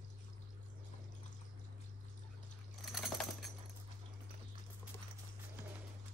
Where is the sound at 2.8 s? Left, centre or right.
Centre.